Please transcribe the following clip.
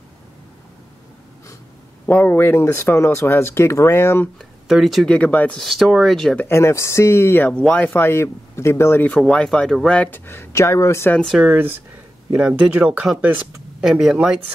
While we're waiting, this phone also has gig of RAM, 32 gigabytes of storage, you have NFC, you have Wi-Fi, the ability for Wi-Fi Direct, gyro sensors, you know, digital compass, ambient light.